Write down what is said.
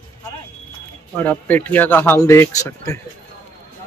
और आप पेठिया का हाल देख सकते हैं।